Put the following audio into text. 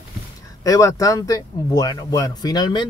Es bastante bueno. Bueno, finalmente.